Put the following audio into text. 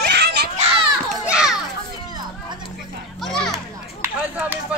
Yeah, let's go! Yeah!